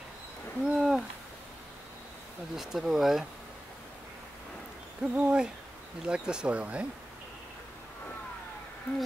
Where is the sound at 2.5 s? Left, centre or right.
Centre.